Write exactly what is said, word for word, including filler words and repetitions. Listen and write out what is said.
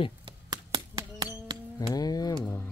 Э,